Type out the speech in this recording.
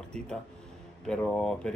Partita, però per